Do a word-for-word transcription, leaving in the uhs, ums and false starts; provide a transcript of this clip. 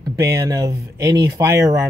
Ban of any firearm.